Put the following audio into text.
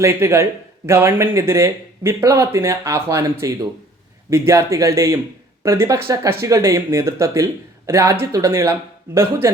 നക്സലൈറ്റുകൾ ഗവൺമെന്റിനെതിരെ വിപ്ലവത്തിന് ആഹ്വാനം ചെയ്തു. വിദ്യാർത്ഥികളുടെയും പ്രതിപക്ഷ കക്ഷികളുടെയും നേതൃത്വത്തിൽ രാജ്യത്തുടനീളം ബഹുജന